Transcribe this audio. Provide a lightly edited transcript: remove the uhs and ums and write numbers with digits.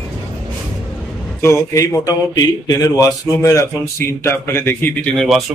তো এই মোটামুটি ট্রেনের ওয়াশরুমের এখন সিনটা আপনাকে দেখিয়ে দিই। ট্রেনের ওয়াশরুম।